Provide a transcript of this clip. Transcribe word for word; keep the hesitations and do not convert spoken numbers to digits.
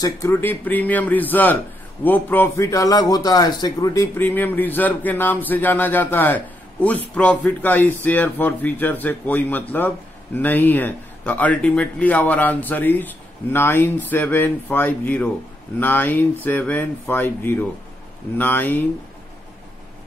Security premium reserve, वो profit अलग होता है, security premium reserve के नाम से जाना जाता है। उस प्रॉफिट का इस share for future से कोई मतलब नहीं है। तो ultimately our answer is nine seven five zero, nine seven five zero, nine.